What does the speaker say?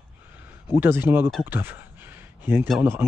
Gut, dass ich nochmal geguckt habe. Hier hängt ja auch noch